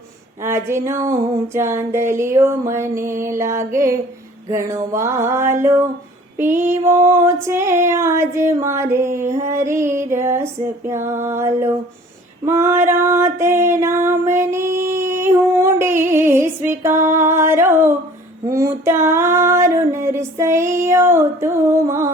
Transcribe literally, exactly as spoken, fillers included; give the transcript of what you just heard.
આજનો ચાંદલિયો મને લાગે ઘણો વાલો, પીવો છે આજ મારે હરિરસ પ્યાલો. મારા તે નામની હુંડી સ્વીકારો, હું તારો નરસૈયો તું.